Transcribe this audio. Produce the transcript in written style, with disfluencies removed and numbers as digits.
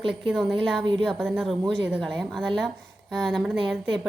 Click ചെയ്ത് ഒന്നെങ്കിൽ ആ വീഡിയോ അപ്പോൾ തന്നെ റിമൂവ് ചെയ്ത് കളയാം. അതല്ല, നമ്മുടെ നേരത്തെ.